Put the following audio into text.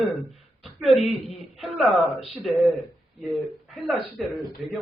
특별히 이 헬라 시대를 배경.